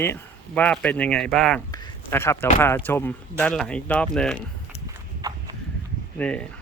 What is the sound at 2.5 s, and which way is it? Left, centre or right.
Speech, centre.